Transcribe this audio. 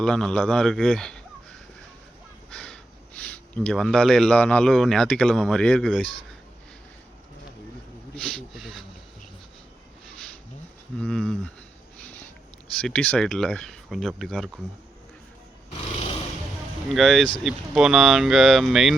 எல்லாம் நல்லா தான் இருக்குது. இங்கே வந்தாலே எல்லா நாளும் ஞாயிற்றுக்கிழமை மாதிரியே இருக்குது கைஸ். சிட்டி சைடில் கொஞ்சம் அப்படி தான் இருக்கும் கைஸ். இப்போ நாங்கள் மெயின்